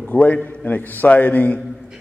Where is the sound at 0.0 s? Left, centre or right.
Left.